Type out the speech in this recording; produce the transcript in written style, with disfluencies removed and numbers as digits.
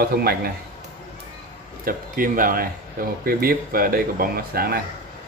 Thông mạch này, chập kim vào này, đồng hồ kêu bíp và đây có bóng nó sáng này.